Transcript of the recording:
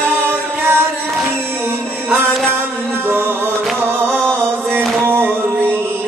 گردی علم بالا ز.